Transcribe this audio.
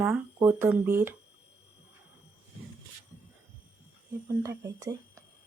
कोथिंबीर हे पण टाकायचं आहे.